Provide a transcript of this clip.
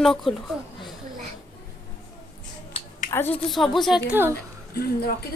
ନ ଖୋଲୁ। ଆଜି ତୁ ସବୁ ସାରିଥାଉ। ରଖି।